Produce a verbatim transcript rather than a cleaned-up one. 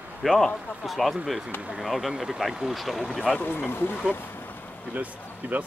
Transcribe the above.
Ja, das war's im Wesentlichen. Genau, dann eben Kleinkrus, da oben die Halterung mit dem Kugelkopf, die lässt diverse